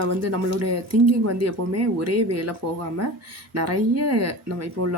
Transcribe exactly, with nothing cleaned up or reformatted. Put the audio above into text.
வந்து நம்மளுடைய திங்கிங் வந்து எப்போவுமே ஒரே வேல போகாமல் நிறைய நம்ம இப்போ உள்ள.